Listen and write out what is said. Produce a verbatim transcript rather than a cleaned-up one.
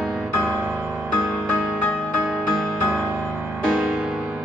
(no speech)